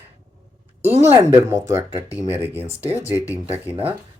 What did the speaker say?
ইংল্যান্ডের মতো একটা টিমের এগেনস্টে, যে টিমটা কিনা